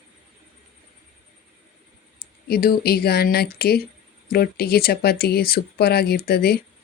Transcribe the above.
ಇದು ಈಗ ಅನ್ನಕ್ಕೆ, ರೊಟ್ಟಿಗೆ, ಚಪಾತಿಗೆ ಸೂಪರಾಗಿರ್ತದೆ.